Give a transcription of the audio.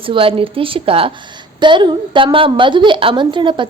ನಿರ್ದೇಶಕ ತರುಣ್ ತಮ್ಮ ಮದುವೆ ಆಮಂತ್ರಣ.